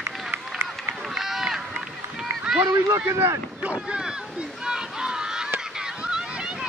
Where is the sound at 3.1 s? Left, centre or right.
Right.